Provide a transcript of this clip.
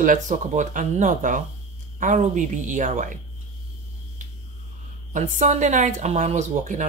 Let's talk about another robbery. On Sunday night, a man was walking